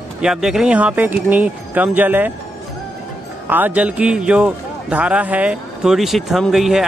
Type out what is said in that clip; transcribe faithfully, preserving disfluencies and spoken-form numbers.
ये आप देख रहे हैं यहाँ पे कितनी कम जल है। आज जल की जो धारा है थोड़ी सी थम गई है।